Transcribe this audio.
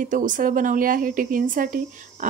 इथं उसळ बनवली आहे टिफिनसाठी.